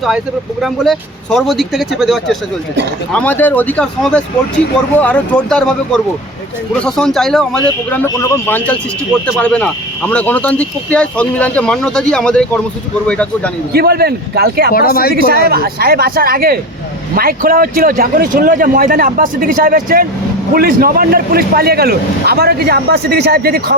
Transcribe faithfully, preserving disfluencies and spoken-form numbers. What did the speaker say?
ISF programme বলে সর্বদিক থেকে চেপে দেওয়ার চেষ্টা চলছে। আমাদের অধিকার সমাবেশ করছি, করব, আরও জোরদারভাবে করব। প্রশাসন চাইলেও আমাদের প্রোগ্রামে কোনো রকম বানচাল সৃষ্টি করতে পারবে না। আমরা গণতান্ত্রিক প্রক্রিয়ায় সংবিধানকে মান্যতা দিয়ে আমাদের এই কর্মসূচি করবো, এটাকেও জানিয়ে দিলাম। কি বলবেন, কালকে আব্বাস সিদ্দিকী সাহেব সাহেব আসার আগে মাইক খোলা হচ্ছিল, যখনই শুনলো যে ময়দানে আব্বাস সিদ্দিকী সাহেব এসেছেন, পুলিশ নবান্নের পুলিশ পালিয়ে গেল। আবারও কি যে আব্বাস সিদ্দিকী সাহেব যদি।